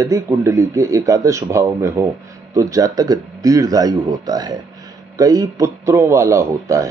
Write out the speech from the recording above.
यदि कुंडली के एकादश भाव में हो तो जातक दीर्घायु होता है, कई पुत्रों वाला होता है।